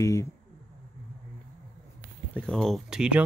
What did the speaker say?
Like a little T-junction.